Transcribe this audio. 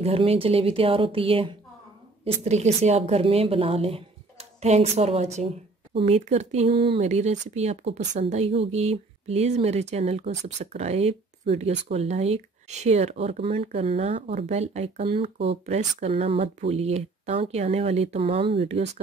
घर में जलेबी तैयार होती है। इस तरीके से आप घर में बना लें। Thanks for watching. उम्मीद करती हूँ मेरी रेसिपी आपको पसंद आई होगी। प्लीज़ मेरे चैनल को सब्सक्राइब, वीडियोस को लाइक, शेयर और कमेंट करना और बेल आइकन को प्रेस करना मत भूलिए, ताकि आने वाली तमाम वीडियोस का।